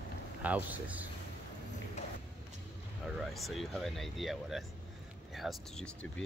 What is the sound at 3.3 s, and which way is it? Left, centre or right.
Speech, centre.